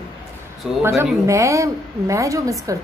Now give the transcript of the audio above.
So मतलब मैं जो मिस करती।